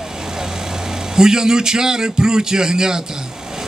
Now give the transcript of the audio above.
У янучари пруть ягнята.